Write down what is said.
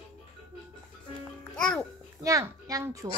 양. 양, 양 좋아.